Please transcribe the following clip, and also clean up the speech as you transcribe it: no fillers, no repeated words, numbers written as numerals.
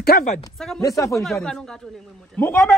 Covered neSafo Insurance. Anonga atone imwe mota. Mukoma.